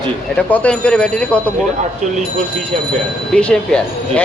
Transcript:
এটা কত ampere battery, কত volt? 48 volt 20 ampere. 20 ampere.